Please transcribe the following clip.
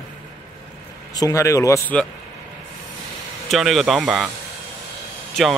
松开这个螺丝，将这个挡板降。